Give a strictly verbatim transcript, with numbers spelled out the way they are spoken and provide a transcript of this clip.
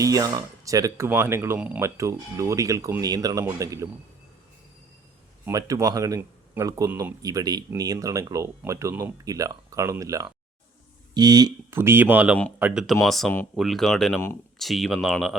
വലിയ ചരക്ക് വാഹനങ്ങളും മറ്റു ലോറികൾക്കും നിയന്ത്രണമുണ്ടെങ്കിലും മറ്റു വാഹനങ്ങൾക്കൊന്നും ഇവിടെ നിയന്ത്രണങ്ങളോ മറ്റൊന്നും ഇല്ല, കാണുന്നില്ല. ഈ പുതിയ പാലം അടുത്ത മാസം ഉദ്ഘാടനം ചെയ്യുമെന്നാണ്.